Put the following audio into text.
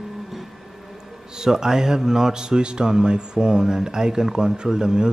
So I have not switched on my phone and I can control the music.